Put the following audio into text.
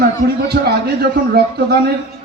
20 বছর আগে যখন রক্তদানের